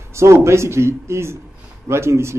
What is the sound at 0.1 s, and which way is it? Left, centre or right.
Speech, right.